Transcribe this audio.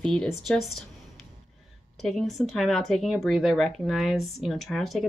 Feet is just taking some time out, taking a breather, recognize, try not to take a